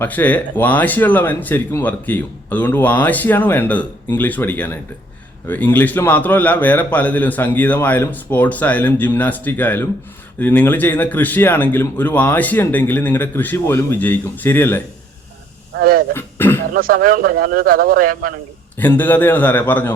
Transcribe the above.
പക്ഷേ വാശിയുള്ളവൻ ശരിക്കും വർക്ക് ചെയ്യും. അതുകൊണ്ട് വാശിയാണ് വേണ്ടത് ഇംഗ്ലീഷ് പഠിക്കാനായിട്ട്. ഇംഗ്ലീഷിൽ മാത്രമല്ല, വേറെ പലതിലും, സംഗീതമായാലും സ്പോർട്സ് ആയാലും ജിംനാസ്റ്റിക് ആയാലും നിങ്ങൾ ചെയ്യുന്ന കൃഷിയാണെങ്കിലും ഒരു വാശിയുണ്ടെങ്കിൽ നിങ്ങളുടെ കൃഷി പോലും വിജയിക്കും. ശരിയല്ലേ? അതെ അതെ. കാരണം സമയമുണ്ടോ? ഞാനൊരു കഥ പറയാൻ വേണമെങ്കിൽ. എന്ത് കഥയാണ് സാറേ? പറഞ്ഞോ.